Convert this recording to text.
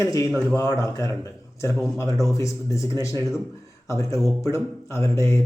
ഇങ്ങനെ ചെയ്യുന്ന ഒരുപാട് ആൾക്കാരുണ്ട്. ചിലപ്പം അവരുടെ ഓഫീസ് ഡെസിഗ്നേഷൻ എഴുതും, അവരുടെ ഒപ്പിടും, അവരുടെ